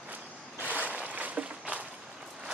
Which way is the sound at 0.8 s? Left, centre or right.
Right.